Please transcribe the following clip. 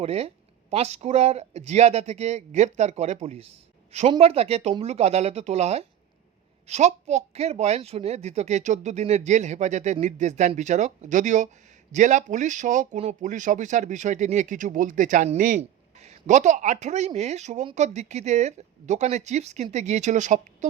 করে পাঁশকুড়ার জিয়াদা থেকে গ্রেপ্তার করে পুলিশ। সোমবার তাকে তমলুক আদালতে তোলা হয়। সব পক্ষের বয়ান শুনে ধৃতকে 14 দিনের জেল হেফাজতের নির্দেশ দেন বিচারক। যদিও জেলা পুলিশ সহ কোনো পুলিশ অফিসার বিষয়টি নিয়ে কিছু বলতে চাননি। গত 18ই মে শুভঙ্কর দীক্ষিতের দোকানে চিপস কিনতে গিয়েছিল সপ্তম।